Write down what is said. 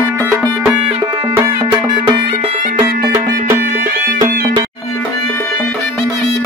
(no speech)